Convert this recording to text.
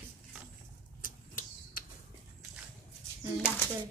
Dah.